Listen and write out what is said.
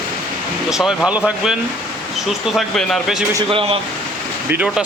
তো সবাই ভালো থাকবেন, সুস্থ থাকবেন, আর বেশি বেশি করে আমার ভিডিওটা।